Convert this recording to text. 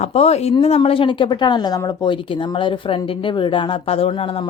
അപ്പോൾ ഇന്ന് നമ്മൾ ക്ഷണിക്കപ്പെട്ടാണല്ലോ നമ്മൾ പോയിരിക്കുന്നത്. നമ്മളൊരു ഫ്രണ്ടിന്റെ വീടാണ്. അപ്പോൾ അതുകൊണ്ടാണ് നമ്മൾ.